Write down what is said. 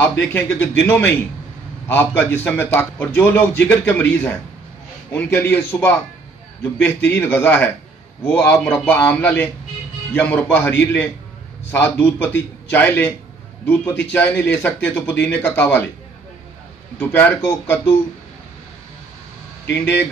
आप देखेंगे कि दिनों में ही आपका जिस्म में ताकत। और जो लोग जिगर के मरीज़ हैं उनके लिए सुबह जो बेहतरीन ग़िज़ा है वो आप मुरब्बा आंवला लें या मुरब्बा हरीर लें, साथ दूध पत्ती चाय लें। दूध पत्ती चाय नहीं ले सकते तो पुदीने का कावा लें। दोपहर को कद्दू, टिंडे।